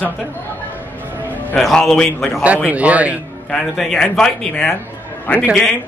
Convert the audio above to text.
Something? Like Halloween, like a Halloween party kind of thing. Yeah, invite me, man. I'd be game.